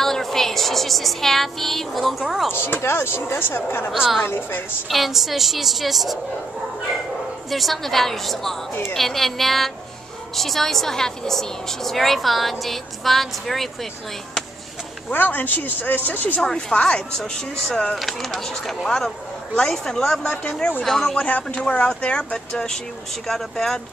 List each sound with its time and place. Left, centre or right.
0.0 s child singing: centre
2.5 s speech: left
3.9 s a woman's voice: centre
4.2 s speech: left
4.8 s a woman's voice: centre
7.5 s a woman's voice: centre
15.0 s speech: left
16.5 s speech: left
17.2 s a woman's voice: centre
21.2 s a woman's voice: left; by 23.8 s centre